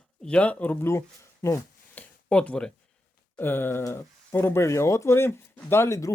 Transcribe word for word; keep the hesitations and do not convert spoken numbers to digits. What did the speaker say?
Я роблю, ну, отвори. Е, поробив я отвори. Далі другий.